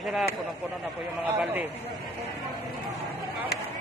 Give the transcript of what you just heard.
Sila, punong-puno na po yung mga balde.